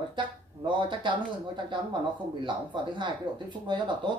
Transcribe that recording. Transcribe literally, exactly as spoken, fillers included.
Nó chắc, nó chắc chắn hơn, nó chắc chắn và nó không bị lỏng. Và thứ hai cái độ tiếp xúc nó rất là tốt.